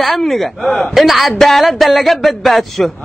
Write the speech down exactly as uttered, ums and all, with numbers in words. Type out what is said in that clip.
Amniga in cadaaladda laga badbaadsho.